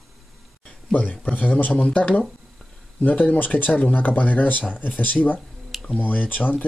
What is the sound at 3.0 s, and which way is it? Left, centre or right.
Speech, left.